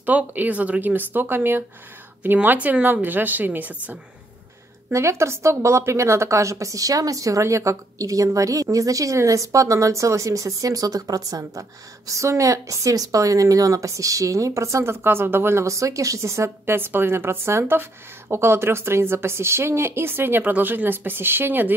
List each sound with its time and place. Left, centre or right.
0.0 s speech: right
4.9 s a woman's voice: right
12.1 s a woman's voice: right
15.6 s a woman's voice: right
16.4 s a woman's voice: right